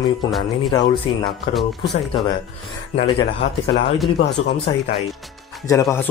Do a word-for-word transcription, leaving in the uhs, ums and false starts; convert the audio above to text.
විකුණන්නේ නිරවුල් සින්නක්කර ඔප්පු සහිතව. නල ජල හා තෙකලා විදුලි පහසුකම් සහිතයි. ජල පහසු.